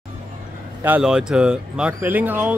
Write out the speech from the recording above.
Ja, Leute, Marc Bellinghaus.